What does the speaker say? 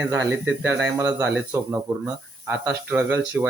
झाले ते त्या टायमाला झाले स्वप्न पूर्ण. आता स्ट्रगल शिवाय.